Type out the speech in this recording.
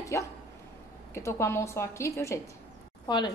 Aqui, ó. Porque eu tô com a mão só aqui, viu, gente? Olha,